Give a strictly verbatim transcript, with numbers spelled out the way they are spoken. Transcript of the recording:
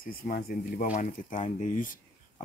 Six months and deliver one at a time. They use.